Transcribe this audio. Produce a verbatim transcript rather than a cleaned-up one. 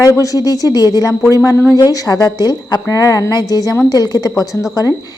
কড়াই বসিয়ে দিয়েছি, দিয়ে দিলাম পরিমাণ অনুযায়ী সাদা তেল। আপনারা রান্নায় যে যেমন তেল খেতে পছন্দ করেন।